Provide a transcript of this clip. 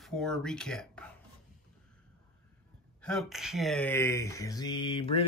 For recap. Okay, the British.